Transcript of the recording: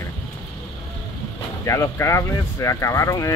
Ya los cables se acabaron.